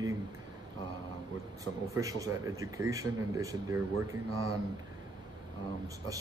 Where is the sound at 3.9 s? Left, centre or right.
Right.